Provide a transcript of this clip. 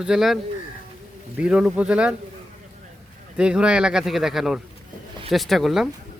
জেলার বিরল উপজেলার তেঘরা এলাকা থেকে দেখানোর চেষ্টা করলাম।